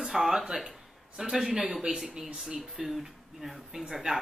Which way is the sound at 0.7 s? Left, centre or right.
Centre.